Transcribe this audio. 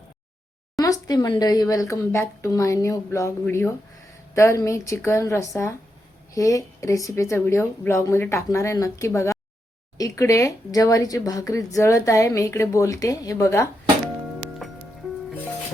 नमस्ते मंडळी, welcome back to my new blog video. तर मी chicken रस्सा हे रेसिपीचा व्हिडिओ ब्लॉगमध्ये टाकणार आहे, नक्की बघा. इकडे ज्वारीची भाकरी जळत आहे, मी इकडे बोलते, हे बघा.